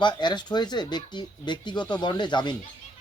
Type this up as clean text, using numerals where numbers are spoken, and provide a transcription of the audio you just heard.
Arrest হয়েছে ব্যক্তিগত বন্ডে জামিন।